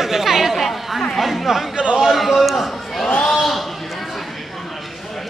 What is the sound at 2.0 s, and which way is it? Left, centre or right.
A man's voice, centre.